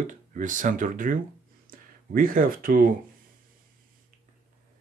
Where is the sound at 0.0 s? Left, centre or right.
Right.